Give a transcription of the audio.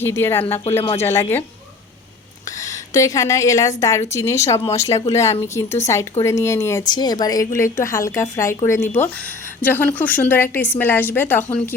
ঘি দিয়ে রান্না করলে মজা লাগে। তো এখানে এলাচ, দারুচিনি সব মশলাগুলো আমি কিন্তু সাইড করে নিয়ে নিয়েছি। এবার এগুলো একটু হালকা ফ্রাই করে নিব। যখন খুব সুন্দর একটা স্মেল আসবে তখন।